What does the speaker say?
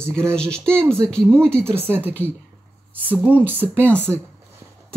Igrejas. Temos aqui, muito interessante aqui, segundo se pensa,